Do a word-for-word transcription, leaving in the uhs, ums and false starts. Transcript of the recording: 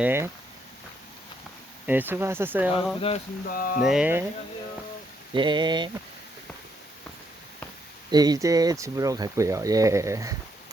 네. 네, 수고하셨어요. 고생하셨습니다. 네. 예. 예, 이제 집으로 갈 거예요. 예.